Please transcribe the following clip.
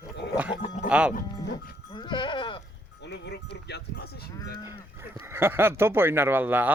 Al. Onu vurup vurup yatırmasın şimdi. Top oynar vallahi.